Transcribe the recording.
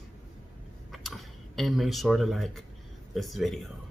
And make sure to like this video.